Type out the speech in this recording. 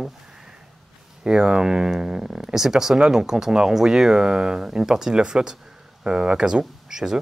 Et ces personnes-là, donc quand on a renvoyé une partie de la flotte à Cazaux, chez eux,